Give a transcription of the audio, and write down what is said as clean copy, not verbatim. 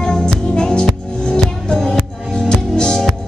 Teenage can't believe I didn't see it.